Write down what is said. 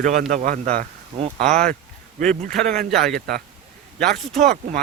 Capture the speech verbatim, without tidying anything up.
내려간다고 한다. 어, 아, 왜 물 타령하는지 알겠다. 약수터 왔구만.